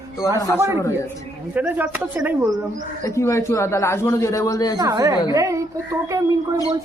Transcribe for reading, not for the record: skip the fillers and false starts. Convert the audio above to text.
তো হাস্যকর হয়ে হাস্যকরের কি আছে? আমি যেটা সত্য সেটাই বললাম। তা কি ভাই চোরা, তাহলে আসবো না, যেটা বলতে না, যাচ্ছিস তুই তাহলে। এই তো তোকে মিন করে বলছি।